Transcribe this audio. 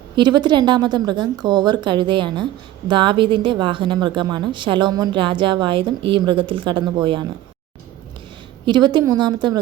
22-ാമത്തെ മൃഗം കോവർ കഴുതയാണ്. ദാവീദിന്റെ വാഹനമൃഗമാണ്. ശലോമോൻ രാജാവായതും ഈ മൃഗത്തിൽ കടന്നുപോയാണ്. 23-ാമത്തെ.